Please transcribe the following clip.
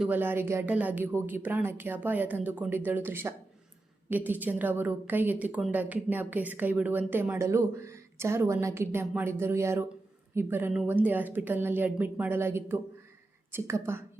ಲಾರಿಗೆ ಅಡ್ಡಲಾಗಿ ಹೋಗಿ ಪ್ರಾಣಕ್ಕೆ ಅಪಾಯ ತಂದುಕೊಂಡಿದ್ದಳು ತ್ರಿಷಾ. ಯತೀಶ್ಚಂದ್ರ ಅವರು ಕೈಗೆತ್ತಿಕೊಂಡ ಕಿಡ್ನಾಪ್ ಕೇಸ್ ಕೈಬಿಡುವಂತೆ ಮಾಡಲು ಚಾರುವನ್ನ ಕಿಡ್ನಾಪ್ ಮಾಡಿದ್ದರು ಯಾರೋ. ಇಬ್ಬರನ್ನೂ ಒಂದೇ ಹಾಸ್ಪಿಟಲ್ನಲ್ಲಿ ಅಡ್ಮಿಟ್ ಮಾಡಲಾಗಿತ್ತು. ಚಿಕ್ಕಪ್ಪ.